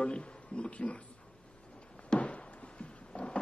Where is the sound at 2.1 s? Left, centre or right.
Left.